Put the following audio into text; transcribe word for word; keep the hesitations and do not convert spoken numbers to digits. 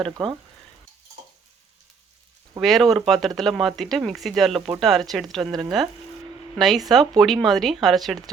இருக்கும். வேறு ஒரு பாத்திரத்தில் மாற்றிட்டு மிக்சி ஜாரில் போட்டு அரைச்சி எடுத்துகிட்டு வந்துடுங்க. நைஸாக பொடி மாதிரி அரைச்சி எடுத்துகிட்டு.